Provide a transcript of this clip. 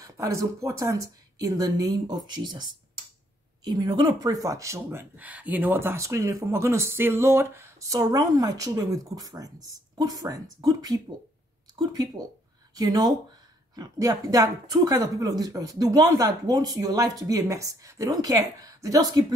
that is important in the name of Jesus. Amen. We're going to pray for our children. You know what, that school uniform. We're going to say, Lord, surround my children with good friends, good friends, good people, good people. You know, there are two kinds of people on this earth. The ones that want your life to be a mess. They don't care. They just keep